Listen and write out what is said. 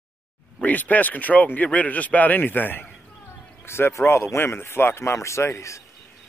Reed's Pest Control can get rid of just about anything, except for all the women that flock to my Mercedes.